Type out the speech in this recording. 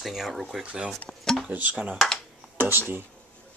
Thing out real quick though, because it's kind of dusty.